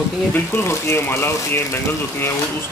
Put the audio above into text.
होती हैं? बिल्कुल होती हैं, माला होती हैं, बैंगल्स होती हैं, वो उस।